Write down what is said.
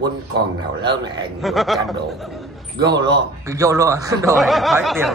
Quýnh con nào lớn là ăn vô cả độ vô luôn. Cứ vô luôn, đồ này phải tiền.